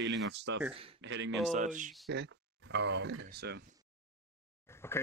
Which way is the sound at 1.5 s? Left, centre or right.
Right.